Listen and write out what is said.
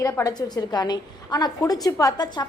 படைச்சு வச்சிருக்கானே, ஆனால் குடிச்சு பார்த்தா.